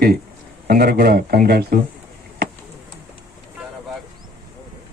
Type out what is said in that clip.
అందరికి కూడా కంగ్రాట్స్.